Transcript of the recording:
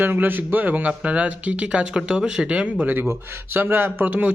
উচ্চারণগুলো শিখবো এবং আপনারা কি কি কাজ করতে হবে সেটাই আমি বলে দিব। সো আমরা প্রথমে।